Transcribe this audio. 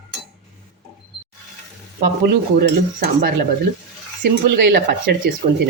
పప్పులు, కూరలు, సాంబార్ల బదులు సింపుల్గా ఇలా పచ్చడి చేసుకొని తినండి.